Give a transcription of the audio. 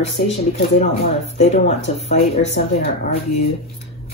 Because they don't want to fight or something or argue.